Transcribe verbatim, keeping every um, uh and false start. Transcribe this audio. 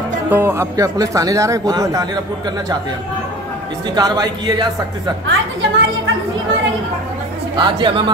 तो अब क्या पुलिस थाने जा रहे हैं? कोतवाली थाने रिपोर्ट करना चाहते हैं, इसकी कार्रवाई की है जाए सख्त से सख्त। आज तो जमा रही है, कल दूसरी मारेगी। आज हमें।